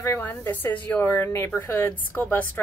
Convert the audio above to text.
Everyone, this is your neighborhood school bus